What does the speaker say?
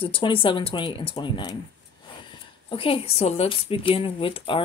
The 27, 28, and 29. Okay, so let's begin with our